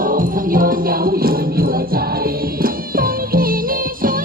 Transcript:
ทั้งโยนเย้ายวนยั่วใจ ฟังพี่นี่สวย